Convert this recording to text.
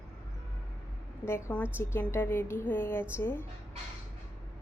দেখো আমার চিকেনটা রেডি হয়ে গেছে।